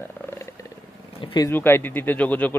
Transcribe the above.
Facebook আইডিটিতে যোগাযোগ।